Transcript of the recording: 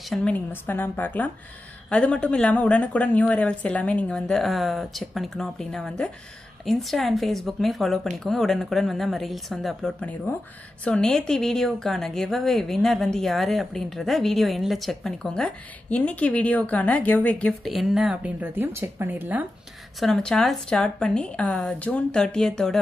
கலெக்ஷனுமே நீங்கள் மிஸ் பண்ணாமல் பார்க்கலாம். அது மட்டும் இல்லாமல் உடனுக்குடன் நியூ அரைவல்ஸ் எல்லாமே நீங்கள் வந்து செக் பண்ணிக்கணும் அப்படின்னா வந்து இன்ஸ்டா அண்ட் ஃபேஸ்புக்குமே ஃபாலோ பண்ணிக்கோங்க. உடனுக்குடன் வந்து நம்ம ரீல்ஸ் வந்து அப்லோட் பண்ணிடுவோம். ஸோ நேத்தி வீடியோவுக்கான give away winner வந்து யார் அப்படின்றத வீடியோ எண்டில் செக் பண்ணிக்கோங்க. இன்றைக்கி வீடியோவுக்கான give away gift என்ன அப்படின்றதையும் செக் பண்ணிடலாம். ஸோ நம்ம சேனல் ஸ்டார்ட் பண்ணி ஜூன் 30th.